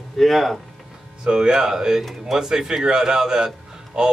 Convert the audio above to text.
Yeah. So yeah, once they figure out how that all